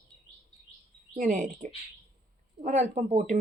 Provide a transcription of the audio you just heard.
ഇങ്ങനെയായിരിക്കും. ഒരല്പം പോട്ടി.